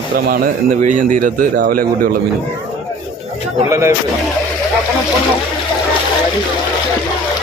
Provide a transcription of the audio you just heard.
മാത്രമാണ് ഇന്ന് വിഴിഞ്ഞം തീരത്ത് രാവിലെ കൂട്ടിയുള്ള മീൻ.